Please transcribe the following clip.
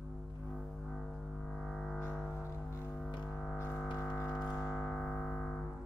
(no speech)